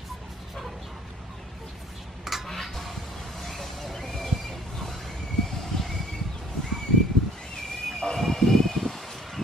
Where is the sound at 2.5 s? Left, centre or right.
Centre.